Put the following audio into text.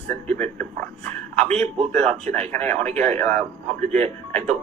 সেন্টিমেন্টে ভরা। আমি বলতে যাচ্ছি না, এখানে অনেকে ভাবলে যে একদম।